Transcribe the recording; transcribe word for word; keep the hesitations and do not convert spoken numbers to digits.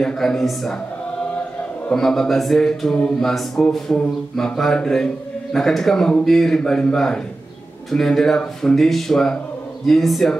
Ya kanisa, kwa mababa zetu, maaskofu, mapadre na katika mahubiri mbalimbali tunaendelea kufundishwa jinsi ya